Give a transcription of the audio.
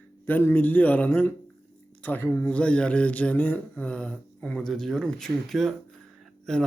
Ben milli aranın takımımıza yarayacağını umut ediyorum. Çünkü en